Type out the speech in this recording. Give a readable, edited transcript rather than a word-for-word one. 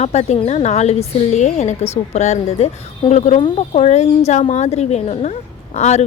பார்த்தீங்கன்னா 4 விசில்லையே எனக்கு சூப்பராக இருந்தது. உங்களுக்கு ரொம்ப குழஞ்சா மாதிரி வேணும்னா 6.